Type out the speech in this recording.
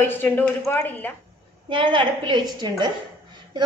വെച്ചിട്ടുണ്ട്, ഒരുപാടില്ല. ഞാനത് അടുപ്പിൽ വെച്ചിട്ടുണ്ട്. ഇത്.